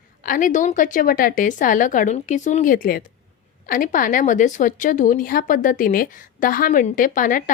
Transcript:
आणि 2 कच्चे बटाटे सालं काढून किसून घेतलेत आणि पाण्यामध्ये स्वच्छ धुवून ह्या पद्धतीने 10 मिनिटे पाण्यात.